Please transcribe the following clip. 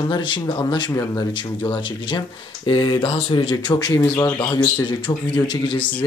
Için ve anlaşmayanlar için videolar çekeceğim. Daha söyleyecek çok şeyimiz var. Daha gösterecek çok video çekeceğiz size.